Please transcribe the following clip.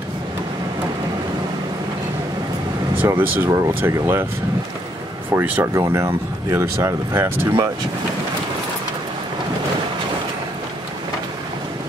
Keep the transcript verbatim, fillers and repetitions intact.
So this is where we'll take a left before you start going down the other side of the pass too much.